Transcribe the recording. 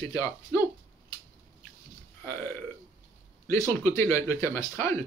etc. Non. Laissons de côté le thème astral, le